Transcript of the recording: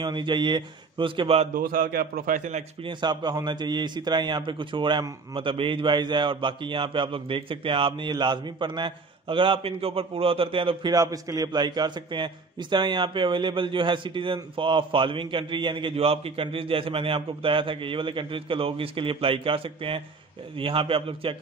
होनी चाहिए। फिर उसके बाद 2 साल का प्रोफेशनल एक्सपीरियंस आपका होना चाहिए। इसी तरह यहाँ पे कुछ और है, मतलब एज वाइज है, और बाकी यहाँ पे आप लोग देख सकते हैं। आपने ये लाजमी पढ़ना है। अगर आप इनके ऊपर पूरा उतरते हैं तो फिर आप इसके लिए अप्लाई कर सकते हैं। इस तरह यहाँ पे अवेलेबल जो है citizen of following country, यानी कि जो आपकी कंट्रीज, जैसे मैंने आपको बताया था कि ये वाले कंट्रीज के लोग इसके लिए अप्लाई कर सकते हैं। यहाँ पे आप लोग चेक।